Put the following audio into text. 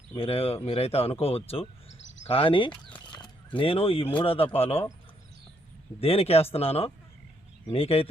మీరైతే అనుకోవచ్చు. కానీ నేను ఈ మూడో దఫాలో దేనికి వేస్తున్నానో మీకైతే.